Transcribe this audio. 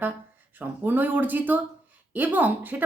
সম্পূর্ণই অর্জিত এবং সেটা।